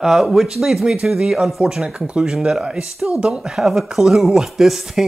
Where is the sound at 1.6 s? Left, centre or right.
Centre.